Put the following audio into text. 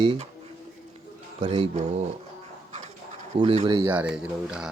ဘရိတ်ပေါ့။6လေးဘရိတ်ရတယ်ကျွန်တော်တို့ဒါ။